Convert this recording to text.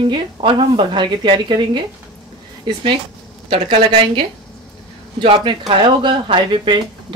और हम बघार की तैयारी करेंगे। इसमें तड़का लगाएंगे, जो आपने खाया होगा हाईवे पे।